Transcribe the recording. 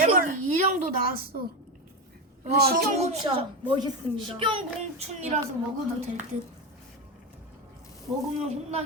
이 정도 나왔어. 와, 진짜 멋있습니다. 식용곤충이라서 먹어도 될 듯. 먹으면 혼나.